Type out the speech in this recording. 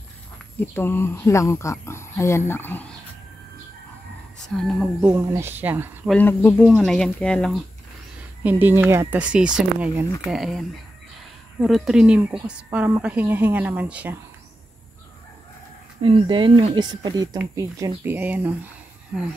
Itong langka. Ayan na oh. Sana magbunga na siya. Well, nagbubunga na yan. Kaya lang hindi niya yata season ngayon. Kaya ayan. Pero trinim ko kasi para makahinga-hinga naman siya. And then, yung isa pa ditong pigeon pea. Ayan oh.